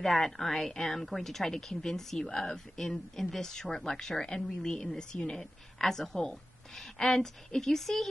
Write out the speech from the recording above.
That I am going to try to convince you of in this short lecture and really in this unit as a whole. And if you see